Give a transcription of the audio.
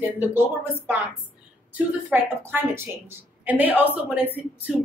The global response to the threat of climate change. And they also went into